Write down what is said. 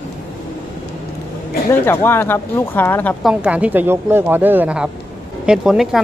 เนื่องจากว่านะครับลูกค้านะครับต้องการที่จะยกเลิกออเดอร์นะครับ เหตุผลในการ